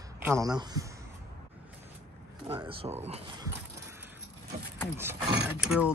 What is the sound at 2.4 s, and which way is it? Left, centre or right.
Speech, centre.